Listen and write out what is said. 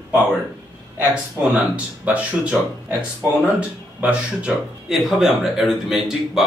পাওয়ার। Exponent বা সূচক, exponent বা সূচক। এভাবে আমরা অ্যারিথমেটিক বা